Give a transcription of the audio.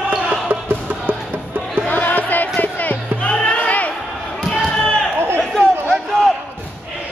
No, stay, stay, stay. Stay. Heads up, heads up!